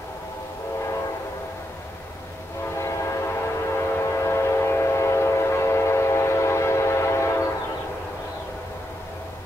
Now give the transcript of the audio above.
(no speech)